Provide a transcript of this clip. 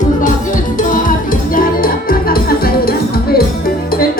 คุณบอกยืดก็ปิญญาได้รับการตั้งอาศัยทั้งเป็น